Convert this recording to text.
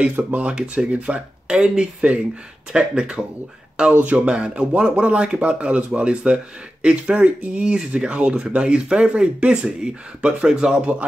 Facebook marketing, in fact, anything technical, Earl's your man. And what I like about Earl as well is that it's very easy to get hold of him. Now, he's very, very busy, but for example,